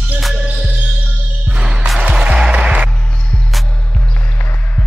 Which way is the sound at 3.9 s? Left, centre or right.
Left.